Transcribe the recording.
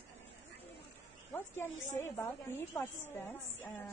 What can you say about the participants?